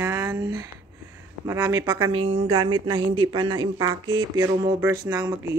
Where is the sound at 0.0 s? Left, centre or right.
Centre.